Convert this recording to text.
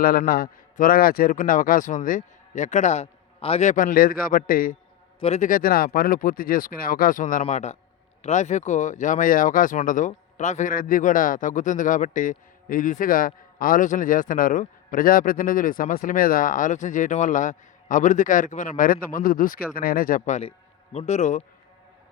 వెళ్ళాలన్నా త్వరగా చేరుకునే అవకాశం ఉంది. ఎక్కడ ఆగే పని లేదు కాబట్టి త్వరితగతిన పనులు పూర్తి చేసుకునే అవకాశం ఉందన్నమాట. ట్రాఫిక్ జామ్ అయ్యే అవకాశం ఉండదు. ట్రాఫిక్ రద్దీ కూడా తగ్గుతుంది కాబట్టి ఈ దిశగా ఆలోచనలు చేస్తున్నారు. ప్రజాప్రతినిధులు సమస్యల మీద ఆలోచన చేయటం వల్ల అభివృద్ధి కార్యక్రమాలు మరింత ముందుకు దూసుకెళ్తున్నాయనే చెప్పాలి. గుంటూరు.